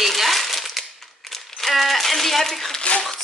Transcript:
Dingen. En die heb ik gekocht.